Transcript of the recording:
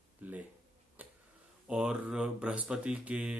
ले। और बृहस्पति के